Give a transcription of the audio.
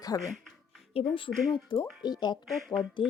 হবে। এবং শুধুমাত্র এই একটা পদ দিয়ে।